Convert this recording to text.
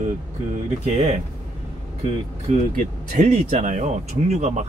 이렇게 그게 젤리 있잖아요. 종류가 막.